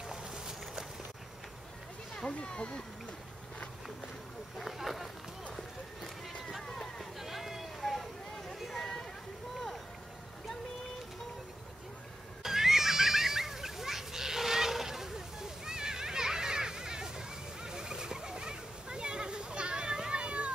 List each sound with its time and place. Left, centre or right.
0.0 s boat: right
2.2 s speech: left
4.6 s speech: centre
7.2 s boat: centre
8.7 s a sound: centre
12.4 s neigh: centre
17.6 s splash: right